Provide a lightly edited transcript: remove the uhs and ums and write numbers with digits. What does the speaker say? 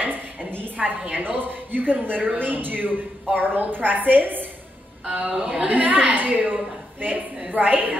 And these have handles. You can literally do Arnold presses. Oh, yeah. Look at that. You can do, right?